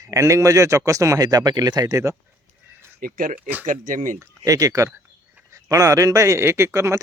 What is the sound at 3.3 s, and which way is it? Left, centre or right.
Speech, right.